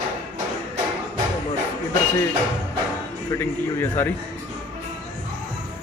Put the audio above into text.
तो बस इधर से फिटिंग की हुई है सारी।